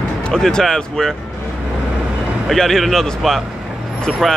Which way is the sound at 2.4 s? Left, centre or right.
Centre.